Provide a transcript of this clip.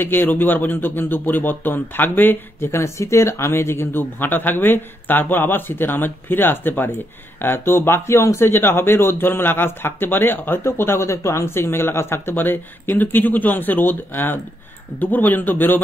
থেকে রবিবার পর্যন্ত কিন্তু পরিবর্তন থাকবে, যেখানে শীতের আমেজ কিন্তু ভাঁটা থাকবে, তারপর আবার শীতের আমেজ ফিরে আসতে পারে। তো বাকি অংশে যেটা হবে, রোদ ঝলমল আকাশ থাকতে পারে, হয়তো কোথাও কোথাও একটু আংশিক মেঘলা আকাশ থাকতে পারে, কিন্তু কিছু কিছু অংশে রোদ দুপুর পর্যন্ত বেরোবে।